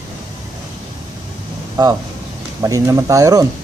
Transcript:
Oh, mali na naman tayo ron.